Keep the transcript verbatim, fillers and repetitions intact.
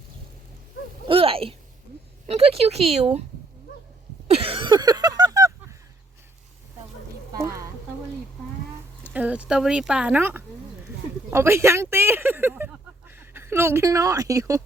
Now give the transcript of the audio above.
เอื่อย มันคือคิวคิว สตรอเบอรี่ป่าสตรอเบอรี่ป่า เออสตรอเบอรี่ป่าเนาะ เอาไปยังตี ลูกยังน้อยอยู่